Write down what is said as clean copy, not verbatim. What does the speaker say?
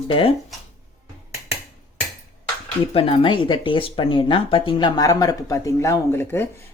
இப்போ நம்ம இதை டேஸ்ட் பண்ணிடலாம். பார்த்தீங்களா மரமரப்பு பார்த்தீங்களா உங்களுக்கு?